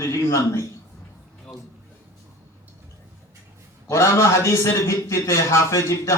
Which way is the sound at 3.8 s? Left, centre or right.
Left.